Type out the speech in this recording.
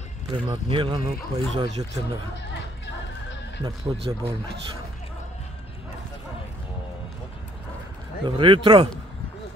Prema Gnjilanu pa izađete na put za bolnicu. Dobro jutro.